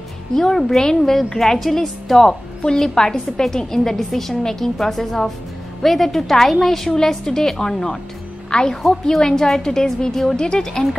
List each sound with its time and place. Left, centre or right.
0.3 s a woman's voice: centre